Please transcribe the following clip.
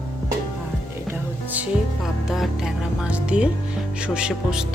আর এটা হচ্ছে পাবদা আর ট্যাংরা মাছ দিয়ে সর্ষে পোস্ত।